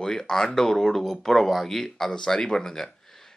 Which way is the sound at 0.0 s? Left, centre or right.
Centre.